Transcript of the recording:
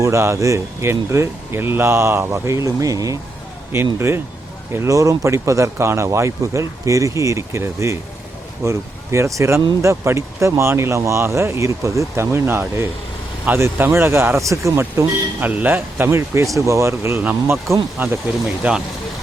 கூடாது என்று எல்லா வகையிலுமே இன்று எல்லோரும் படிப்பதற்கான வாய்ப்புகள் பெருகி இருக்கிறது. ஒரு சிறந்த படித்த மாநிலமாக இருப்பது தமிழ்நாடு. அது தமிழக அரசுக்கு மட்டும் அல்ல, தமிழ் பேசுபவர்கள் நமக்கும் அந்த பெருமைதான்.